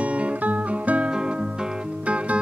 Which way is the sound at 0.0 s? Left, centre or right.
Right.